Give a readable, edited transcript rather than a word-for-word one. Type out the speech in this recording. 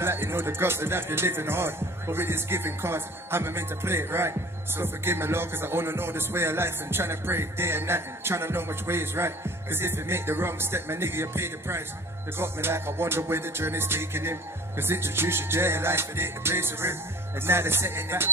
Like you know the gods that have you living hard, but with his giving cards, I'm meant to play it right. So forgive me, Lord, cause I only know this way of life and trying to pray day and night and trying to know which way is right. Cause if you make the wrong step, my nigga, you pay the price. They got me like I wonder where the journey's taking him. Cause introduce your jail life, it ain't the place for him. And now they're setting back.